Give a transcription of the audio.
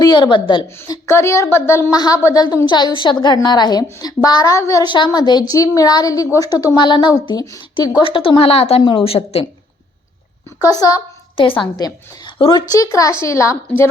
करिअरबद्दल महाबदल तुमच्या आयुष्यात घडणार आहे. 12 वर्षामध्ये जी मिळालेली गोष्ट तुम्हाला नव्हती ती गोष्ट तुम्हाला आता मिळू शकते. कसं ते सांगते. वृश्चिक राशीला म्हणजे.